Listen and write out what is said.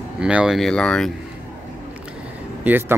Melanie Line. Y esta.